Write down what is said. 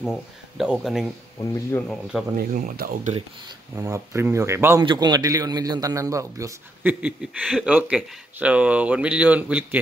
Mo daog aning 1 million o unsa pa ni mga daog diri mga premyo kay bawom jud ko nga dili 1 million tanan ba, obvious. Okay, so 1 million Wilkie.